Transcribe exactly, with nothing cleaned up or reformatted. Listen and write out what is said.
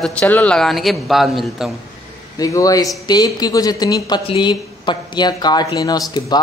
तो चलो लगाने के बाद मिलता हूँ। देखो इस टेप की कुछ इतनी पतली पट्टियाँ काट लेना, उसके बाद।